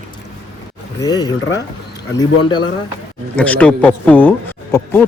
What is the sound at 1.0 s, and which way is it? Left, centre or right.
Speech, centre.